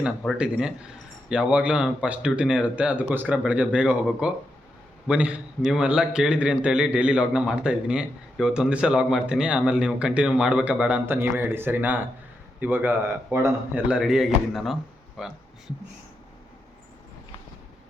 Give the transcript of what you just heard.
ನಾನು ಹೊರಟಿದ್ದೀನಿ. ಯಾವಾಗಲೂ ನಾನು ಫಸ್ಟ್ ಡ್ಯೂಟಿನೇ ಇರುತ್ತೆ, ಅದಕ್ಕೋಸ್ಕರ ಬೆಳಗ್ಗೆ ಬೇಗ ಹೋಗಬೇಕು. ಬನ್ನಿ, ನೀವೆಲ್ಲ ಕೇಳಿದ್ರಿ ಅಂತೇಳಿ ಡೈಲಿ ಲಾಗ್ನ ಮಾಡ್ತಾಯಿದ್ದೀನಿ. ಇವತ್ತೊಂದು ದಿವಸ ಲಾಗ್ ಮಾಡ್ತೀನಿ, ಆಮೇಲೆ ನೀವು ಕಂಟಿನ್ಯೂ ಮಾಡಬೇಕಾ ಬೇಡ ಅಂತ ನೀವೇ ಹೇಳಿ, ಸರಿನಾ? ಇವಾಗ ಹೊರಡೋಣ, ಎಲ್ಲ ರೆಡಿಯಾಗಿದ್ದೀನಿ ನಾನು. ಹೋಗೋಣ.